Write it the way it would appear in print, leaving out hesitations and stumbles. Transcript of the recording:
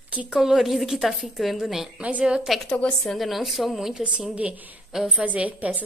Que colorido que tá ficando, né? Mas eu até que tô gostando, eu não sou muito assim de fazer peças.